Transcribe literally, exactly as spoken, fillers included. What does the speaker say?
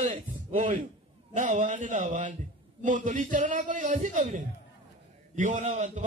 Alex oyo nabande nabande monto richara nakora egasi kabire igo na abanto.